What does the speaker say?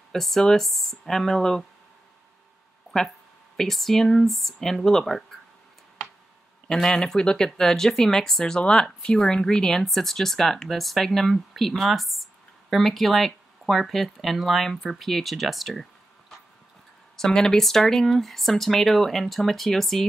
Bacillus amyloquefaciens, and willow bark. And then if we look at the Jiffy Mix, there's a lot fewer ingredients. It's just got the sphagnum peat moss, vermiculite, coir pith, and lime for pH adjuster. So I'm going to be starting some tomato and tomatillo seeds.